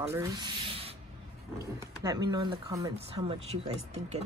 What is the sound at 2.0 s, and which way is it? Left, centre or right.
Speech, centre.